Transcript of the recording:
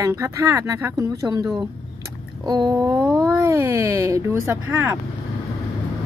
งพระธาตุนะคะ คุณผู้ชมดู โอ้ย ดูสภาพ